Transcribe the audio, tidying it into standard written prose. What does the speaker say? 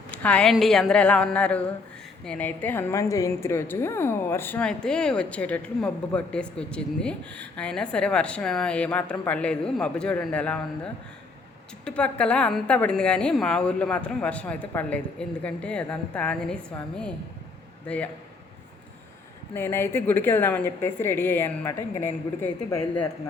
Hi అండి, అందరూ ఎలా ఉన్నారు? నేనైతే హనుమాన్ జయంతి రోజు వర్షం అయితే వచ్చేటట్లు మబ్బు పట్టేసుకొచ్చింది. అయినా సరే వర్షం ఏమాత్రం పడలేదు. మబ్బు చూడండి ఎలా ఉందో. చుట్టుపక్కల అంతా పడింది కానీ మా ఊర్లో మాత్రం వర్షం అయితే పడలేదు. ఎందుకంటే అదంతా ఆంజనేయ స్వామి దయ. నేనైతే గుడికి వెళ్దామని చెప్పేసి రెడీ అయ్యాను అనమాట. ఇంకా నేను గుడికి అయితే బయలుదేరుతున్నాను.